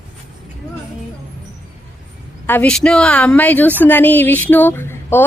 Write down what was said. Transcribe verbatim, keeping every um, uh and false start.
ఆ విష్ణు, ఆ అమ్మాయి చూస్తుందని విష్ణు.